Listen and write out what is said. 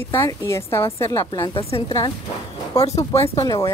Quitar y esta va a ser la planta central. Por supuesto le voy